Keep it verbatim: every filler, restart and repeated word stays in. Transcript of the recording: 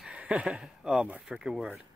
Oh my freaking word.